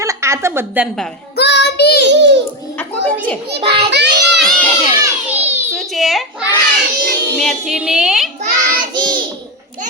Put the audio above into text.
ચાલો, આ તો બધાને ભાવે. કોબી. આ કોબી છે. શું છે? મેથીની ભાજી.